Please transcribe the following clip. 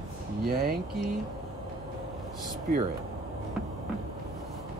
Yankee Spirit.